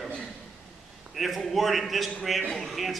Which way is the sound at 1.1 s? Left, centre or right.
Centre.